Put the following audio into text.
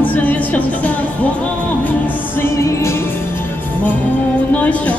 最重拾往事，無奈從。